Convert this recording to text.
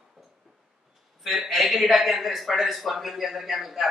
फिर एरेक्निडा के अंदर स्पाइडर स्कॉर्पियन के अंदर क्या मिलता है?